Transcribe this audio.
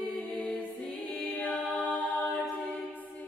Is the Arctic Sea.